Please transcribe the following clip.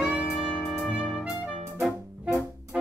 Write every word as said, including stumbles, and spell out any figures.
(no speech)